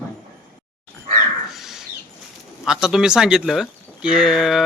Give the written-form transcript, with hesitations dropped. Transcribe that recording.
आता तुम्ही सांगितलं की.